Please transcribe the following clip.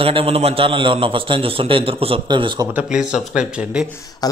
ఎందుకంటే ముందు మన ఛానల్ ఉన్న ఫస్ట్ టైం చూస్తుంటే ఇంతవరకు సబ్స్క్రైబ్ చేసుకోకపోతే ప్లీజ్ సబ్స్క్రైబ్ చేయండి.